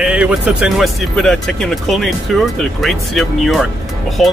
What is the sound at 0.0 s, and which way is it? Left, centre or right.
Speech, centre.